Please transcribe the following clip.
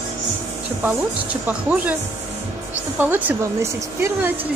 Что получше, что похуже. Что получше будем носить в первую очередь.